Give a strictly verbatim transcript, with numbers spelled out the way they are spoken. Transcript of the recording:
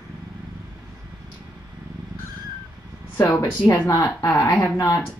So, but she has not, uh, I have not.